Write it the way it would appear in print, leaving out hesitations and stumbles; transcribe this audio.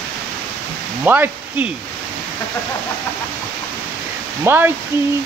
Marky. Marky.